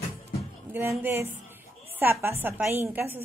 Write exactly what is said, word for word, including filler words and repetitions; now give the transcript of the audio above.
Grandes zapas, zapaincas.